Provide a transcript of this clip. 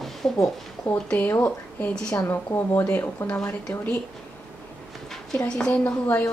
ほぼ工程を自社の工房で行われており、こちら自然の風合いを。